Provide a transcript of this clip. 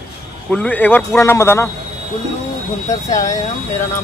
कुल्लू, एक बार पूरा नाम बताना। कुल्लू भुंतर से आए हैं हम, मेरा नाम।